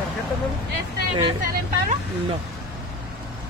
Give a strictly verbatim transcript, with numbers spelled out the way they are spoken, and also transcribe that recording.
¿Este va a ser en pago? No.